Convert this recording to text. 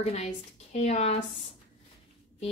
Organized Chaos.